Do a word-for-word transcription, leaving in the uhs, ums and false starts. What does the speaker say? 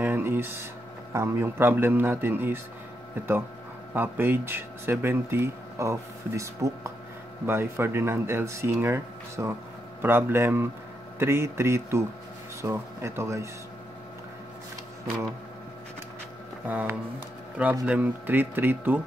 Ngayon is, um, yung problem natin is ito, uh, page seventy of this book by Ferdinand L. Singer. So, problem three three two. So, ito guys. So, um, problem three three two.